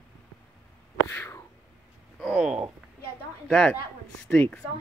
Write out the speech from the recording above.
Oh, Yeah, don't that one. Stinks.